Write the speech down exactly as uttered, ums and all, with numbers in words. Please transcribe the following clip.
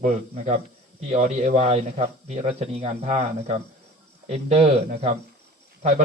เบิกนะครับพี่ออดีไอวนะครับพี่รัชนีงานผ้านะครับ เอนเดอร์นะครับ ไทย